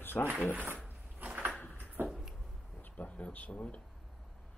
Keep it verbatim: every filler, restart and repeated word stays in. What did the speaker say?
That's that bit. That's back outside.